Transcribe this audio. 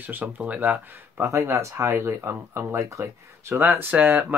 or something like that. But I think that's highly unlikely. So that's my